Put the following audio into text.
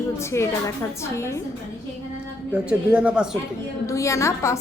হচ্ছে এটা দেখাচ্ছি। এটা হচ্ছে 2 আনা 5 রতি। 2 আনা 5।